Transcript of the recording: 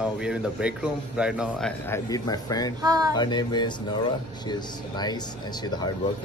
We are in the break room right now. I meet my friend. Hi. Her name is Nora. She is nice and she's a hard worker.